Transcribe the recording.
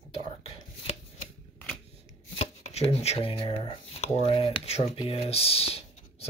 Dark. Gym Trainer, Borat, Tropius.